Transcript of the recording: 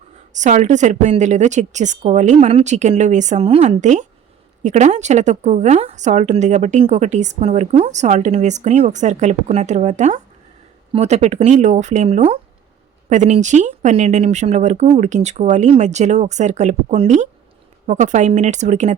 Salt సరిపోయిందో లేదో check చేసుకోవాలి. మనం చికెన్లో వేసాము అంతే. ఇక్కడ చాలా తక్కువగా సాల్ట్ ఉంది కాబట్టి ఇంకొక టీ స్పూన్ వరకు సాల్ట్ని వేసుకుని ఒకసారి కలుపుకున్న తర్వాత మూత పెట్టుకుని లో ఫ్లేమ్లో 10 నుంచి 12 నిమిషంల వరకు ఉడికించుకోవాలి. మధ్యలో ఒకసారి కలుపుకోండి. ఒక 5 మినిట్స్ ఉడికిన.